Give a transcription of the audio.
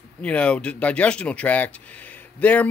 you know, digestional tract, they're